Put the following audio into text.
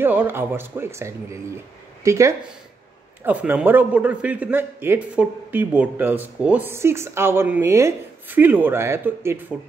और आवर्स को एक साइड में ले लिए, ठीक है। अब number of bottle fill कितना, 840 बोटल्स को 6 आवर में फिल हो रहा है, तो 840।